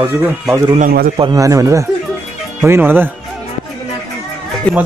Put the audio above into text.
भाउजू रुन लाग्नु भएको छ पर्फ्युम खाने भनेर, हो कि भन त? ए।